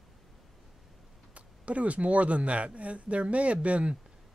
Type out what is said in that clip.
But it was more than that. And there may have been